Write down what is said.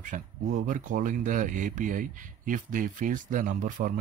Whoever calling the API, if they face the number format